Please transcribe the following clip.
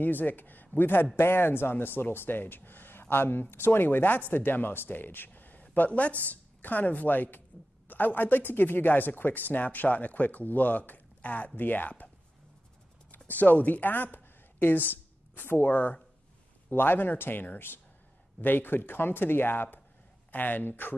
Music. We've had bands on this little stage. So anyway, that's the demo stage. But let's kind of like, I'd like to give you guys a quick snapshot and a quick look at the app. So the app is for live entertainers. They could come to the app and create.